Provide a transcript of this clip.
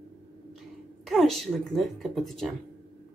Karşılıklı kapatacağım.